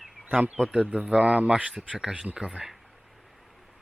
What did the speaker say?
Tam po te dwa maszty przekaźnikowe.